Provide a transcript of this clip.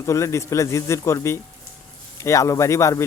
তুললে ডিসপ্লে ঝিরঝির করবি, এই আলো বাড়ি বাড়বি।